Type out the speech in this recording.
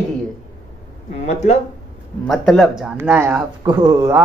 ये। मतलब? मतलब जानना है आपको।